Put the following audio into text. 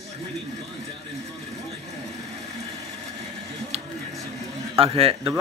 Okay, dobbiamo